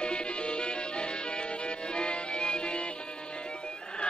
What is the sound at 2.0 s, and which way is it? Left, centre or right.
Music, left.